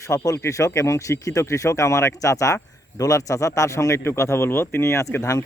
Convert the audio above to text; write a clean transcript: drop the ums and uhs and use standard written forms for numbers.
সফল কৃষক এবং শিক্ষিত কৃষক আমার এক চাচা, ডোলার চাচা, তার সঙ্গে একটু কথা বলবো। তিনি আজকে ধান।